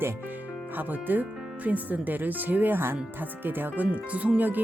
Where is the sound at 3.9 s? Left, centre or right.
Right.